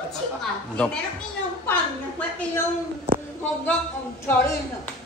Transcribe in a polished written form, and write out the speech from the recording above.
Chica, primero pidió un pan, después pidió un hot dog con chorizo.